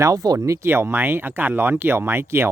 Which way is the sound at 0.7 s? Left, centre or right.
Right.